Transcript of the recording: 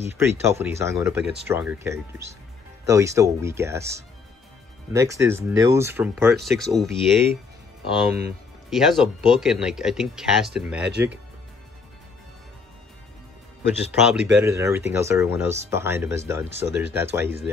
He's pretty tough when he's not going up against stronger characters. Though he's still a weak ass. Next is Nilz from Part 6 OVA. He has a book and, like, I think Cast in Magic, which is probably better than everything else everyone else behind him has done. So that's why he's